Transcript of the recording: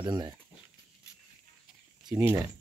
Ne. Chinine.